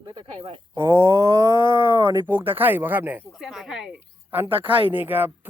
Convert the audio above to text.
เลยตะไคร้ไว้ โอ้นี่ปลูกตะไคร้บ่ครับเนี่ย ปลูกแซมตะไคร้ อันตะไคร้นี่ก็